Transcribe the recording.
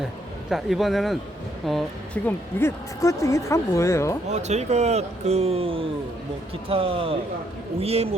자, 이번에는 지금 이게 특허증이 다 뭐예요? 저희가 그 뭐 기타 OEM.